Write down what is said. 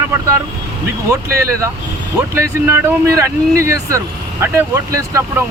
కనపడతారు? మీకు ఓట్లు వేయలేదా? ఓట్లు వేసినాడు మీరు అన్నీ చేస్తారు. అంటే ఓట్లు వేసేటప్పుడు.